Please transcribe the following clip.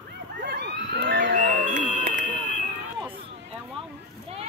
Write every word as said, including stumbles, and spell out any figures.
Nossa, é um a um.